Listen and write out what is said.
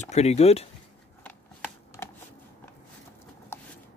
Pretty good.